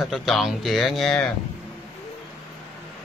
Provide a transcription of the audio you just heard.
Cho tròn trịa nha.